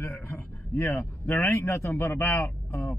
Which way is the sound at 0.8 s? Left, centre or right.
Left.